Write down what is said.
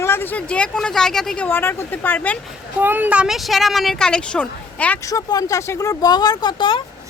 বাংলাদেশের যে কোনো জায়গা থেকে অর্ডার করতে পারবেন, কম দামে সেরা মানের কালেকশন। 150। এগুলোর বহর কত?